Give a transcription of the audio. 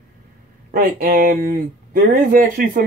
Right, and there is actually some